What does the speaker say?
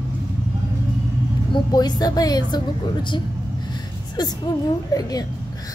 ମୁଁ ପଇସା ପାଇଁ ଏସବୁ କରୁଛି, ସେସବୁ ଭୁଲ ଆଜ୍ଞା।